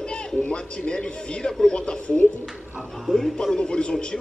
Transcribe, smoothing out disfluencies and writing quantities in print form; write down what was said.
O Martinelli vira para o Botafogo, 1 para o Novorizontino.